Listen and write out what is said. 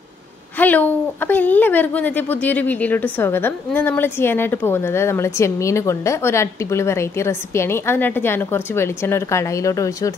Hello, അപ്പോൾ എല്ലാവർക്കും ഇന്നത്തെ പുതിയൊരു വീഡിയോയിലോട്ട് സ്വാഗതം. ഇന്ന് നമ്മൾ ചെയ്യാനായിട്ട് പോകുന്നത് നമ്മൾ ചെമ്മീൻ കൊണ്ട് ഒരു അടിപൊളി വെറൈറ്റി റെസിപ്പിയാണ്. അതിനായിട്ട് ഞാൻ കുറച്ച് വെളിച്ചെണ്ണ ഒരു കടായിലോട്ട് ഒഴിച്ചു.